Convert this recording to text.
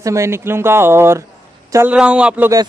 से मैं निकलूंगा और चल रहा हूँ। आप लोग ऐसे।